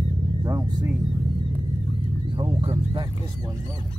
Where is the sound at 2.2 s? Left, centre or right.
Right.